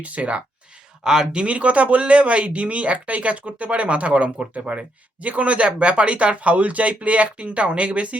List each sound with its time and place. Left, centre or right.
0.0 s speech: right
1.0 s speech: centre; by 8.2 s right